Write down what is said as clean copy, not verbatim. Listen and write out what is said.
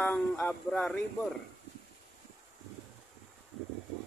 Ang Abra River.